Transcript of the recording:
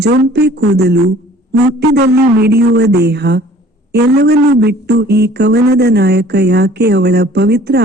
ಜೊಂಪೆ ಕೂದಲು, ಮುಟ್ಟಿದಲ್ಲಿ ಮಿಡಿಯುವ ದೇಹ, ಎಲ್ಲವನ್ನೂ ಬಿಟ್ಟು ಈ ಕವನದ ನಾಯಕ ಯಾಕೆ ಅವಳ ಪವಿತ್ರ.